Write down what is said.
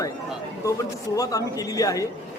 आहे, तोपर्यंत सुरुवात आम्ही केलेली आहे.